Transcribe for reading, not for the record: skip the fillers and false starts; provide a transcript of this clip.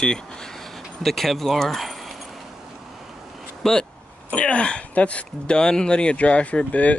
The Kevlar. But yeah, that's done. Letting it dry for a bit.